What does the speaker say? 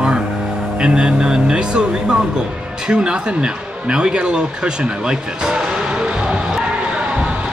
Arm. And then nice little rebound goal. 2-0 now. Now we got a little cushion. I like this.